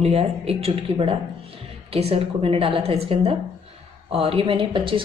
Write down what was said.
लिया है, एक चुटकी बड़ा केसर को मैंने डाला था इसके अंदर। और ये मैंने 25